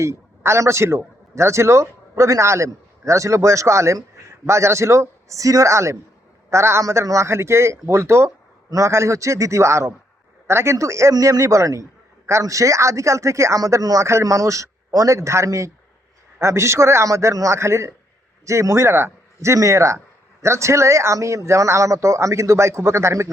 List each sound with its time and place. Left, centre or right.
0.0 s a man's voice: right
11.1 s a man's voice: right